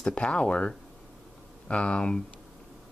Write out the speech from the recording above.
The power.